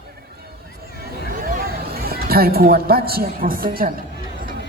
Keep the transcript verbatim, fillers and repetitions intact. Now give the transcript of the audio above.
ไทยพวนบ้านเชียง Procession.